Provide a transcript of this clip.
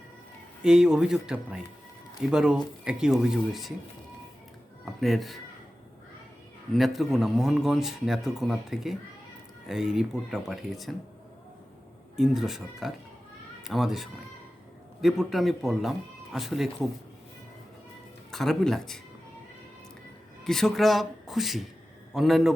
এই অভিযোগটা প্রায় এবারও একই অভিযোগ এসেছে। আপনার নেত্রকোনা, মোহনগঞ্জ নেত্রকোনা থেকে এই রিপোর্টটা পাঠিয়েছেন ইন্দ্র সরকার আমাদের সময়। রিপোর্টটা আমি পড়লাম, আসলে খুব খারাপই লাগছে। কৃষকরা খুশি, অন্যান্য।